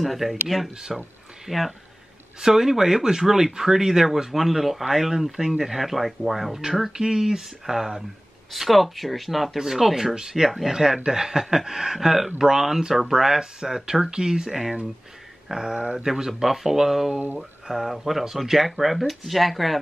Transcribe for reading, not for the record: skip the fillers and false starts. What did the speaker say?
The day too. So yeah. So anyway, it was really pretty. There was one little island thing that had like wild turkeys. Sculptures, not the real thing. Sculptures, yeah. It had bronze or brass turkeys, and there was a buffalo. What else? Oh, jackrabbits.